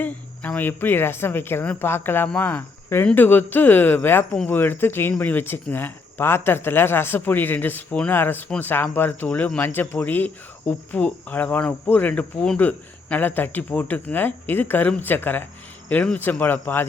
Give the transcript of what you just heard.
நம்ம எப்படி ரசம் வைக்கிறதுன்னு பார்க்கலாமா? 2 கொத்து வேப்பம்பூ எடுத்து க்ளீன் பண்ணி வச்சுக்கோங்க. பாத்திரத்தில் ரசப்பொடி 2 ஸ்பூனு, அரை ஸ்பூன் சாம்பார் தூள், மஞ்சள் பொடி, உப்பு, அளவான உப்பு, 2 பூண்டு நல்லா தட்டி போட்டுக்குங்க. இது கரும்பு சக்கரை, எலுமிச்சம்பழம் பாதி.